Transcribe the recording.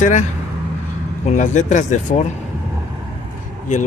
Con las letras de Ford y el